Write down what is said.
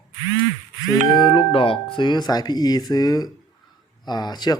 ซื้อลูกดอกซื้อสาย PE ซื้อ เชือก